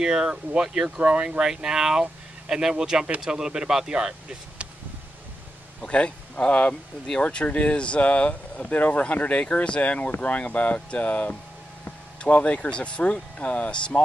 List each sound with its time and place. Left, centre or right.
0.0 s speech: centre
1.4 s speech: centre
5.8 s speech: left